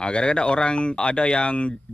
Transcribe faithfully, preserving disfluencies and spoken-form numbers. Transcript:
Ha, kadang-kadang orang ada yang